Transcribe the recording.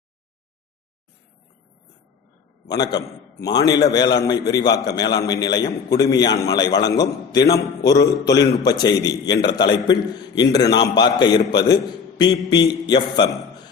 வணக்கம். மாநில வேளாண்மை விரிவாக்க மேலாண்மை நிலையம் குடுமியான் மலை வழங்கும் தினம் ஒரு தொழில்நுட்ப செய்தி என்ற தலைப்பில் இன்று நாம் பார்க்க இருப்பது PPFM.